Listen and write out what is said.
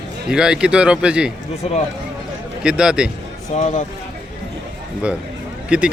ही गाय किती रोप्याची? दुसरा. किती दाते? 6 दात. बर, किती?